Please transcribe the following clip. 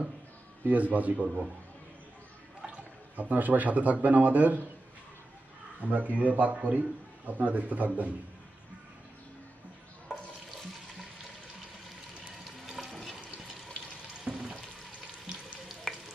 পেঁয়াজ ভাজি করব। আপনারা সবাই সাথে থাকবেন আমাদের, আমরা কীভাবে পাক করি আপনারা দেখতে থাকবেন।